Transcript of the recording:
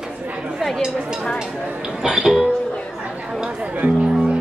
Whose idea was the tie? I love it.